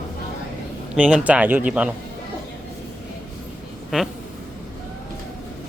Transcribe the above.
มีเงินจ่ายอยู่หยิบเอาหน่อย หึ